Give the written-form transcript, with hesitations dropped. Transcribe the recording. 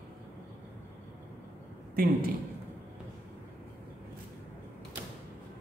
তিনটি।